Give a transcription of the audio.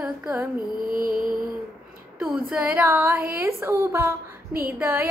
कमी. तू जर आहेस उभा निदया.